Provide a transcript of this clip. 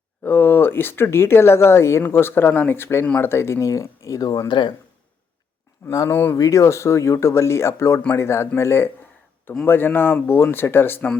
So ಇಷ್ಟು ಡೀಟೇಲಾಗ ಏನಕ್ಕೋಸ್ಕರ ನಾನು explain ಮಾಡ್ತಾಯಿದ್ದೀನಿ ಇದು ಅಂದರೆ, ನಾನು ವೀಡಿಯೋಸು ಯೂಟ್ಯೂಬಲ್ಲಿ ಅಪ್ಲೋಡ್ ಮಾಡಿದಾದಮೇಲೆ ತುಂಬ ಜನ ಬೋನ್ ಸೆಟರ್ಸ್ ನಮ್ಮ.